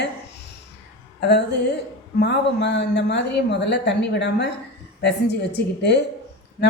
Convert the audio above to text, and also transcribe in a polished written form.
அதாவது மாவை இந்த மாதிரி முதல்ல தண்ணி விடாமல் பிசைஞ்சு வச்சுக்கிட்டு.